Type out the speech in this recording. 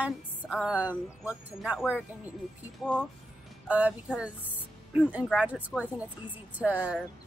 Look to network and meet new people, because in graduate school, I think it's easy to